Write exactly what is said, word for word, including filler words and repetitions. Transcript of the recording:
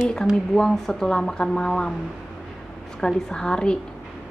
Kami buang setelah makan malam sekali sehari.